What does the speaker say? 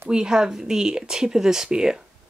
We have the tip of the spear.